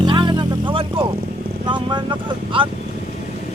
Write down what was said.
Kailangan ng katawan ko na at.